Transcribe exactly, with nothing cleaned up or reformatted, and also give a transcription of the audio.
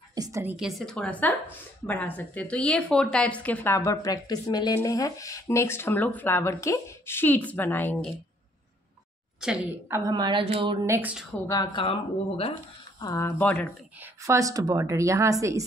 इस तरीके से थोड़ा सा बढ़ा सकते हैं। तो ये फोर टाइप्स के फ्लावर प्रैक्टिस में लेने हैं। नेक्स्ट हम लोग फ्लावर के शीट्स बनाएंगे। चलिए अब हमारा जो नेक्स्ट होगा काम वो होगा बॉर्डर पे। फर्स्ट बॉर्डर यहाँ से इस।